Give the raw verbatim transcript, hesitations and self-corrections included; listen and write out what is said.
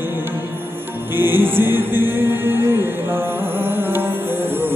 की जिद ना करो।